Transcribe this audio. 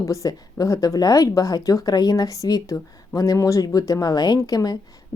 Глобуси виготовляють в багатьох країнах світу. Вони можуть бути маленькими,